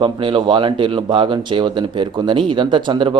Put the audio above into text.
పంపిణీలో వాలంటీర్లను భాగం చేయవద్దని పేర్కొందని, ఇదంతా చంద్రబాబు.